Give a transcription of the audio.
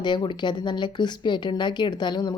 അധികം കുടിക്കാതെ നല്ല ക്രിസ്പി ആയിട്ട് ഉണ്ടാക്കിയെടുത്താലും നമുക്ക്.